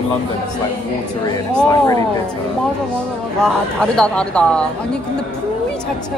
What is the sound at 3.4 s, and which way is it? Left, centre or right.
Speech, centre.